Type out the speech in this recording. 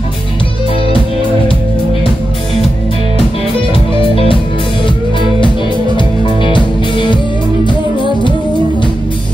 En penge brun.